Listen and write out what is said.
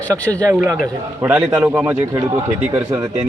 Success જાય એવું લાગે છે. વડાલી તાલુકામાં જે ખેડૂતો ખેતી કરશે તેની.